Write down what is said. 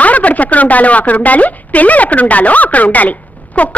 ఆడపడుచు ఎక్కడ ఉండాలో అక్కడ ఉండాలి, పిల్లలు ఎక్కడ ఉండాలో అక్కడ ఉండాలి. కుక్క.